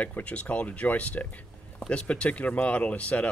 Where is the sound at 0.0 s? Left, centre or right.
Left.